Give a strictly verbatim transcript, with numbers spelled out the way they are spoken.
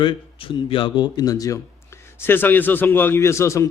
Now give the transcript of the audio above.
준비하고 있는지요? 세상에서 성공하기 위해서 성